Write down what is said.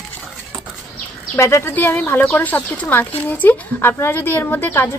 ব্যাটারটা দিয়ে আমি ভালো করে সবকিছু মাখিয়ে নিয়েছি। আপনারা যদি এর মধ্যে কাজু